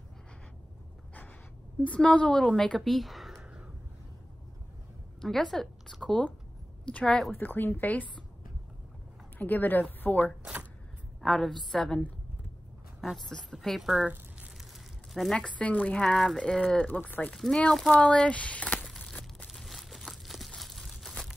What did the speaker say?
It smells a little makeup-y. I guess it's cool. Try it with a clean face. I give it a 4 out of 7. That's just the paper. The next thing we have, it looks like nail polish.